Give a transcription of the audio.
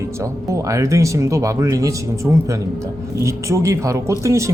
있죠. 알등심도 마블링이 지금 좋은 편입니다. 이쪽이 바로 꽃등심.